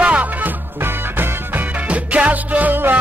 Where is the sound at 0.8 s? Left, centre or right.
Right.